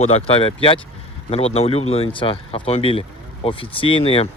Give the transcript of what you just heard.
Шкода Octavia 5, народна улюблениця, автомобіль офіційний.